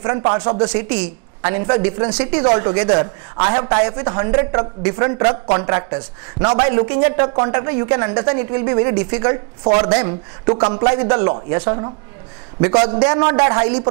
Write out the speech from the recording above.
Different parts of the city, and in fact different cities altogether, I have tie up with 100 different truck contractors. Now by looking at truck contractor, you can understand it will be very difficult for them to comply with the law, yes or no? Because they are not that highly